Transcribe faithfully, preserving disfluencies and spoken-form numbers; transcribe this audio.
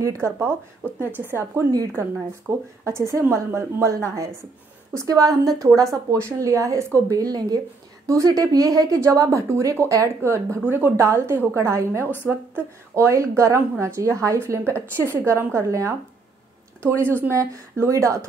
Need कर पाओ उतने अच्छे से आपको नीड करना है, इसको अच्छे से मल मल मलना है इसे। उसके बाद हमने थोड़ा सा पोर्शन लिया है, इसको बेल लेंगे। दूसरी टिप ये है कि जब आप भटूरे को ऐड भटूरे को डालते हो कढ़ाई में, उस वक्त ऑयल गर्म होना चाहिए, हाई फ्लेम पे अच्छे से गर्म कर लें आप। थोड़ी सी उसमें लोई डाल।